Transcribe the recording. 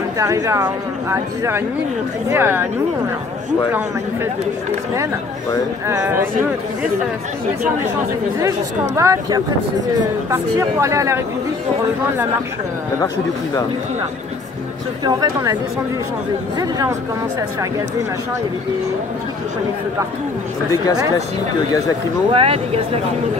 On est arrivé à 10h30, notre idée à nous, on est en couple, là, on manifeste depuis des semaines. Nous, notre idée, c'était de descendre les Champs-Élysées jusqu'en bas, puis après de partir pour aller à la République pour rejoindre la marche. La marche du climat. Du climat. Sauf qu'en fait, on a descendu les Champs-Élysées, déjà on commençait à se faire gazer, machin, il y avait des trucs qui prenaient feu partout. Des gaz classiques, gaz lacrymo? Ouais, des gaz lacrymo.